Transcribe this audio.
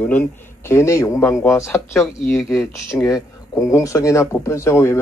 이유는 개인의 욕망과 사적 이익에 치중해 공공성이나 보편성을.